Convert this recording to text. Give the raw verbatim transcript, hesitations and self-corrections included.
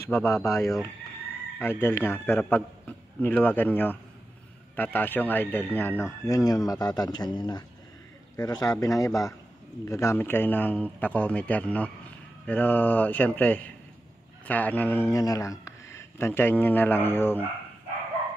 Bababa yung idle niya. Pero pag niluwagan nyo, tataas yung idle niya, no? Yun yung matatansya nyo na. Pero sabi ng iba, gagamit kayo ng tachometer, no? Pero syempre, sa ano nyo na lang, tansyahin nyo na lang yung.